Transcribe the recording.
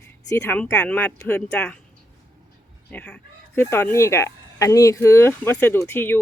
สิทำการมัดเพิ่นจ้ะ นะคะ คือตอนนี้ก็อันนี้คือวัสดุที่อยู่